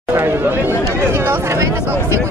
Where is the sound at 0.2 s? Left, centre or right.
Right.